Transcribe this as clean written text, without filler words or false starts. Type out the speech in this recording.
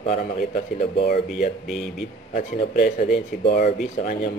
Para makita sila Barbie at David. At sinopresa din si Barbie sa kanyang